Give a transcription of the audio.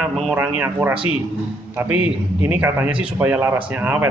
Mengurangi akurasi. Tapi ini katanya sih supaya larasnya awet.